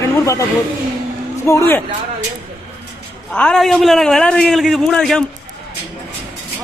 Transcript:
ரெண்டு மூணு பார்த்தா போதும். சும்மா விடுங்க. ஆறாவது கேம் இல்லை, நாங்கள் விளையாடுறது எங்களுக்கு இது மூணாவது கேம்.